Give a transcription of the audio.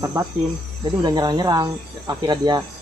Batin. Jadi udah nyerang-nyerang, akhirnya dia.